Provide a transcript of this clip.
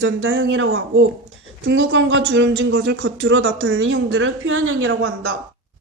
유전자형이라고 하고 둥글건과 주름진 것을 겉으로 나타내는 형들을 표현형이라고 한다.